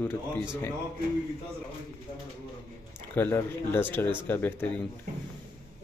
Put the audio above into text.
खूबसूरत पीस है, colour lustre इसका बेहतरीन।